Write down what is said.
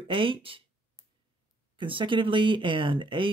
8 consecutively and A